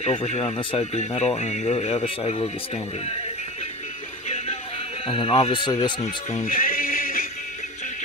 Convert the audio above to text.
Over here on this side will be metal, and then the other side will be standard. And then obviously this needs cleaned.